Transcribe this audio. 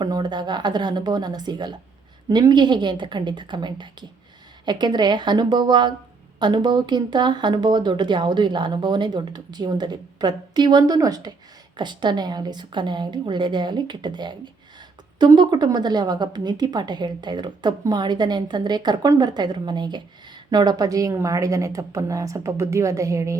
ನೋಡಿದಾಗ ಅದರ ಅನುಭವ ನನಗೆ ಸಿಗಲ್ಲ. ನಿಮಗೆ ಹೇಗೆ ಅಂತ ಖಂಡಿತ ಕಮೆಂಟ್ ಹಾಕಿ. ಯಾಕೆಂದರೆ ಅನುಭವಕ್ಕಿಂತ ಅನುಭವ ದೊಡ್ಡದು ಯಾವುದೂ ಇಲ್ಲ, ಅನುಭವನೇ ದೊಡ್ಡದು ಜೀವನದಲ್ಲಿ. ಪ್ರತಿಯೊಂದೂ ಅಷ್ಟೇ, ಕಷ್ಟನೇ ಆಗಲಿ ಸುಖನೇ ಆಗಲಿ, ಒಳ್ಳೆಯದೇ ಆಗಲಿ ಕೆಟ್ಟದ್ದೇ ಆಗಲಿ. ತುಂಬ ಕುಟುಂಬದಲ್ಲಿ ಆವಾಗ ನೀತಿ ಪಾಠ ಹೇಳ್ತಾಯಿದ್ರು. ತಪ್ಪು ಮಾಡಿದ್ದಾನೆ ಅಂತಂದರೆ ಕರ್ಕೊಂಡು ಬರ್ತಾಯಿದ್ರು ಮನೆಗೆ. ನೋಡಪ್ಪಾಜಿ ಹಿಂಗೆ ಮಾಡಿದ್ದಾನೆ ತಪ್ಪನ್ನು, ಸ್ವಲ್ಪ ಬುದ್ಧಿವಾದ ಹೇಳಿ.